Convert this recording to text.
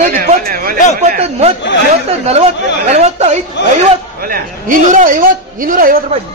20, 25, 30, 35, 40, 45, 50, 250, 250 ರೂಪಾಯಿ.